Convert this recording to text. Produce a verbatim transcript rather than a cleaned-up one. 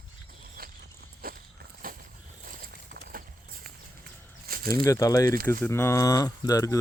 எங்கே தலை இருக்குதுன்னா இந்த இருக்குது.